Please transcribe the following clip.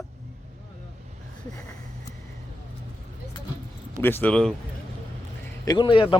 Best na raw. Eh kung na.